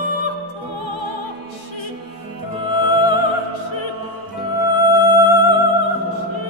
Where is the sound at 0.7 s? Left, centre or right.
Left.